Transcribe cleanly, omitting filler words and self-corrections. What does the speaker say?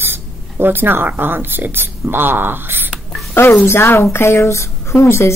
Well, it's not our aunt's, it's Ma's. Oh, I don't cares. Whose is